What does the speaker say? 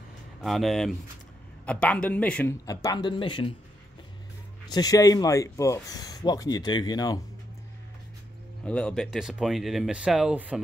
And abandoned mission, abandoned mission. It's a shame, like, but what can you do, you know? A little bit disappointed in myself. I'm